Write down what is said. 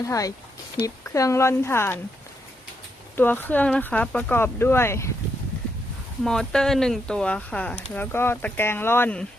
ถ่ายคลิปเครื่องร่อนถ่าน ตัวเครื่องนะคะประกอบด้วย มอเตอร์หนึ่งตัวค่ะ แล้วก็ตะแกรงร่อน